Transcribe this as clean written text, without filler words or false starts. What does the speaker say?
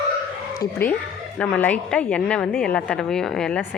இப்படி நம்ம லைட்டாக எண்ணெய் வந்து எல்லா தடவையும் எல்லா.